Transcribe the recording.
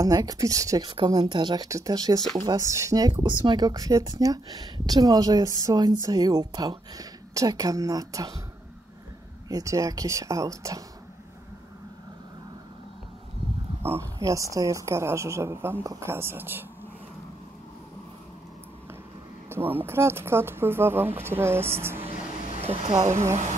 Piszcie w komentarzach, czy też jest u Was śnieg 8 kwietnia, czy może jest słońce i upał. Czekam na to. Jedzie jakieś auto. O, ja stoję w garażu, żeby Wam pokazać. Tu mam kratkę odpływową, która jest totalnie.